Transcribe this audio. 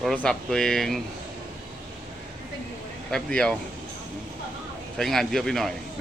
ทรศัพท์ตัวเอง แป๊บเดียว ใช้งานเยอะไปหน่อย